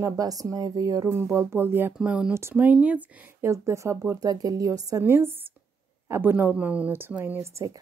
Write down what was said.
Basma ve yorum bol bol yapmayı unutmayınız. İlk defa burada geliyorsanız abone olmayı unutmayınız. Tekrar.